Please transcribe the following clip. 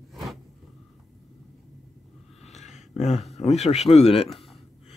Yeah, at least they're smoothing it.